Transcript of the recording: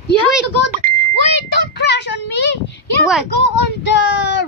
You have to go. Wait, don't crash on me. You have to go on the